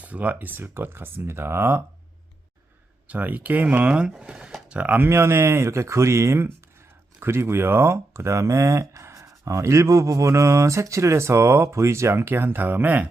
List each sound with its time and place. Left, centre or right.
0.0 s speech: right
3.1 s speech: right
5.0 s speech: right